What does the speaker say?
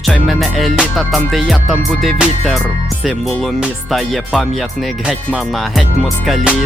Мене еліта, там, де я, там буде вітер. Символом міста є пам'ятник гетьмана, геть москалі.